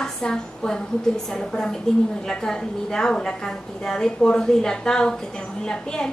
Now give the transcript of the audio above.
Podemos utilizarlo para disminuir la calidad o la cantidad de poros dilatados que tenemos en la piel.